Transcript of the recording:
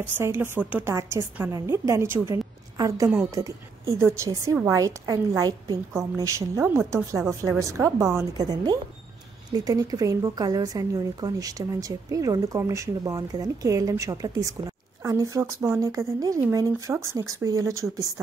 Left సైడ్లో photo tag చేస్తానండి, దాన్ని చూడండి అర్థమవుతుంది. ఇది వచ్చేసి white and light pink కాంబినేషన్లో మొత్తం ఫ్లవర్స్గా బాగుంది కదండి. లితనికి rainbow colours and unicorn ఇష్టం అని చెప్పి రెండు కాంబినేషన్లో బాగుంది కదండి. KLM షాప్లో తీసుకున్నాను. అన్ని ఫ్రాక్స్ బాగున్నాయి కదండి. Remaining frocks next వీడియోలో చూపిస్తాను.